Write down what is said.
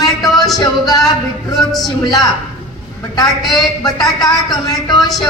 Tomato, शेवगा, beetroot, Shimla, बटाटे, बटाटा, टोमॅटो.